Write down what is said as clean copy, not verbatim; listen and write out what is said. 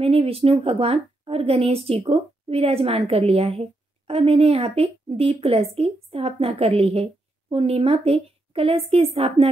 मैंने विष्णु भगवान और गणेश जी को विराजमान कर लिया है और मैंने यहाँ पे दीप कलश की स्थापना कर ली है। पूर्णिमा पे कलश की स्थापना।